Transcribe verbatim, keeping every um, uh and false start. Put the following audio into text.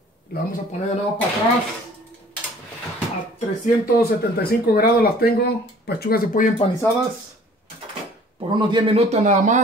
La vamos a poner de nuevo para atrás. A trescientos setenta y cinco grados las tengo. Pechugas de pollo empanizadas. Por unos diez minutos nada más.